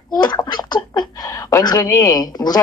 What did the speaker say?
완전히 무사.